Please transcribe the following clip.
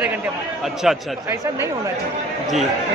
घंटे बाद। अच्छा। ऐसा नहीं होना चाहिए। जी।